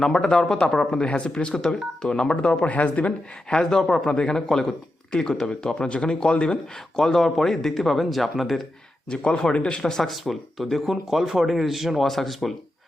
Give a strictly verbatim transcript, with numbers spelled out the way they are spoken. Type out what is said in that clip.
নাম্বারটা দেওয়ার পর তারপর আপনাদের হ্যাশে প্রেস করতে হবে। তো নাম্বারটা দেওয়ার পর হ্যাশ দিবেন। হ্যাশ দেওয়ার পর আপনাদের এখানে কলে ক্লিক করতে হবে। তো আপনার যেখানেই কল দিবেন, কল দেওয়ার পরেই দেখতে পাবেন যে আপনাদের যে কল ফরওয়ার্ডিংটা সেটা সাকসেসফুল। তো দেখুন, call forwarding registration was successful.